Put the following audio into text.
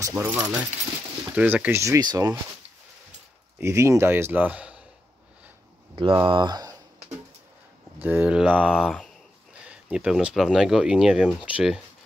Smarowane. Tu jest jakieś drzwi są. I winda jest dla niepełnosprawnego i nie wiem, czy